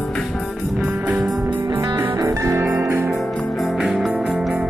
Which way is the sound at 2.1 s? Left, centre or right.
Right.